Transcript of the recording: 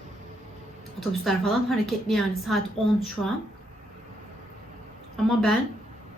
Otobüsler falan hareketli yani, saat 10 şu an. Ama ben